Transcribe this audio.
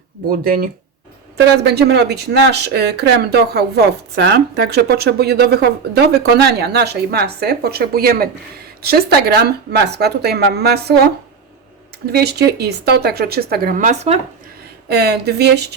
Budyń. Teraz będziemy robić nasz krem do chałwowca. Także potrzebuję do wykonania naszej masy potrzebujemy 300 gram masła. Tutaj mam masło 200 i 100, także 300 gram masła. 200